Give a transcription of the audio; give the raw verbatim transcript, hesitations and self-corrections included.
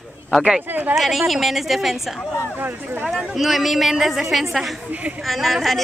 Ok. Karen Jiménez, defensa. Noemí Méndez, defensa. Ana.